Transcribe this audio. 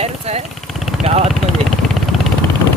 बाहेरच आहे गावात मध्ये.